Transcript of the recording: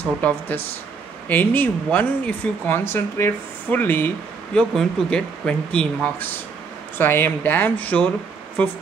Out of this. Any one, if you concentrate fully, you're going to get 20 marks. So I am damn sure 50.